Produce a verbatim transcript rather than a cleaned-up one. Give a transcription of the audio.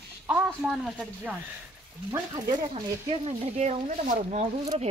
आसमान में चढ़ गया। मन खा दे थाने एक एक में दे रहा हूं ना तो मारो नौ दूसरो।